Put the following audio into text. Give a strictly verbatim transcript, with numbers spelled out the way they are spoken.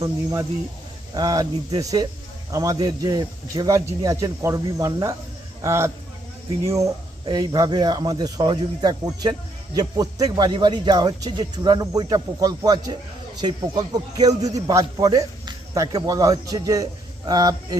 চন্দ্রিমাদি আহ, নির্দেশে আমাদের যে জেলার যিনি আছেন করবী মান্না, আহ, তিনিও এইভাবে আমাদের সহযোগিতা করছেন যে প্রত্যেক বাড়ি বাড়ি যা হচ্ছে, যে চুরানব্বইটা প্রকল্প আছে, সেই প্রকল্প কেউ যদি বাদ পড়ে তাকে বলা হচ্ছে যে আহ, এই।